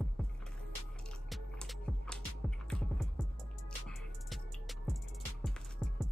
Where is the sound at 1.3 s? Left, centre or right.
Centre.